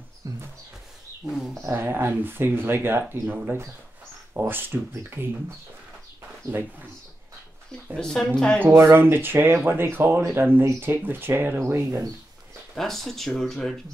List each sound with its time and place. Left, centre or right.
0.2 s a sound: right
1.7 s speech: right
8.0 s speech: centre
8.7 s speech: right
12.7 s speech: centre